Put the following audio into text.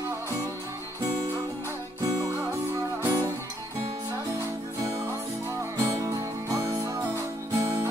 Dönmek yok asla. Sen yüzünü asma. Varsa.